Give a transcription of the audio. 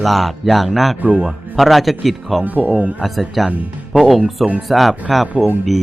ลาดอย่างน่ากลัว พระราชกิจของพระองค์อัศจรรย์ พระองค์ทรงทราบข้าพระองค์ดี